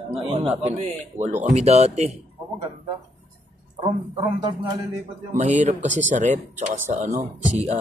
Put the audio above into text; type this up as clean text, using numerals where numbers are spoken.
Ngayon nga, walo kami dati. Oh, maganda. Room 12 nga lilipat yung... Mahirap kasi sa rep, tsaka sa ano, CR.